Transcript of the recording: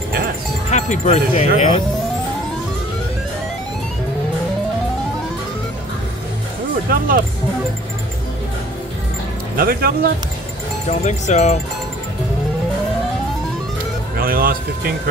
Yes. Happy birthday, Ed. Ooh, a double up. Another double up? Don't think so. We only lost 15 credits.